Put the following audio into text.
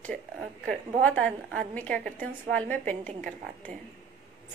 बहुत आदमी क्या करते हैं, उस वाल में पेंटिंग करवाते हैं।